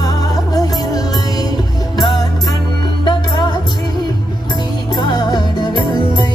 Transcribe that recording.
பார்வையில்லை, நான் கண்ட காட்சி நீ காணவில்லை.